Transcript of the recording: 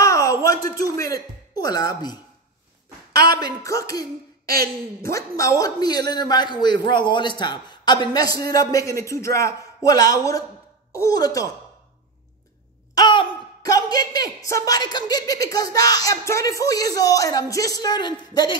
Oh, 1 to 2 minutes. Well, I've been cooking and putting my oatmeal in the microwave wrong all this time. I've been messing it up, making it too dry. Well, who would have thought? Come get me. Somebody come get me, because now I'm 34 years old and I'm just learning that they